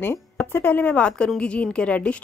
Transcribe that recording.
सबसे पहले मैं बात करूंगी जी इनके रेडिश।